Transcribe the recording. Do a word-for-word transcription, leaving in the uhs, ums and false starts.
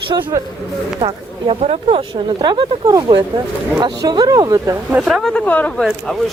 Що ж ви? Так, я перепрошую, не треба таке робити. А що ви робите? Не треба такого робити. А ви.